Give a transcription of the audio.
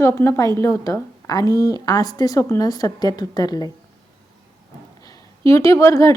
स्वप्न पाहिलं होतं आणि आज ते स्वप्न सत्यात उतरलं आहे. यूट्यूबवर.